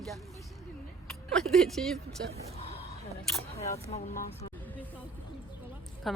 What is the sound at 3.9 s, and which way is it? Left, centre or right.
Speech, left.